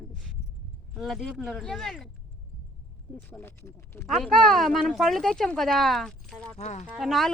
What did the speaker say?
అలా దీపంలో రెండు. అక్క, మనం పళ్ళు తెచ్చాం కదా, నాలుగు.